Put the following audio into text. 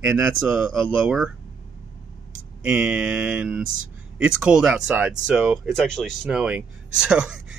And that's a lower. And it's cold outside, so it's actually snowing. So.